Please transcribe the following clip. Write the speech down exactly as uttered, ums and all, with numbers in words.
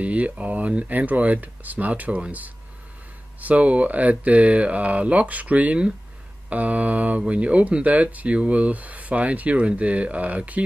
On Android smartphones. So at the uh, lock screen, uh, when you open that, you will find here in the uh, key.